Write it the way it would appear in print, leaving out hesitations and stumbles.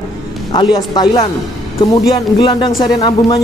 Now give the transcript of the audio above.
alias Thailand. Kemudian gelandang Syahrian Abimanyu.